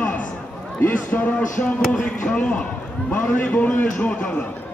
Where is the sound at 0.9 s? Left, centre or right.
Left.